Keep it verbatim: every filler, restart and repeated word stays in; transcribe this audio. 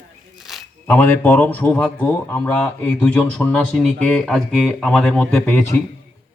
আমাদের পরম সৌভাগ্য, আমরা এই দুজন সন্ন্যাসিনীকে আজকে আমাদের মধ্যে পেয়েছি।